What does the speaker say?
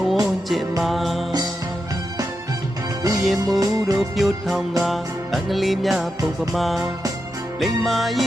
ဝန်းကျင်မှာ ဥယျာဉ်မှုတို့ပြိုထောင်က ပန်းကလေးများပုံပမာ လိမ္မာရ